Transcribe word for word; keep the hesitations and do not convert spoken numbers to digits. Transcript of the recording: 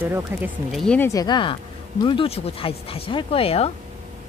보도록 하겠습니다. 얘는 제가 물도 주고 다시, 다시 할 거예요.